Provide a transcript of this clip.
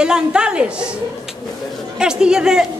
Delantales. Esti ye